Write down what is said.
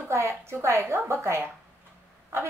चुकाएगा बकाया। अब।